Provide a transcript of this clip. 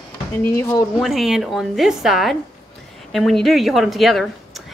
And then you hold one hand on this side. And when you do, you hold them together.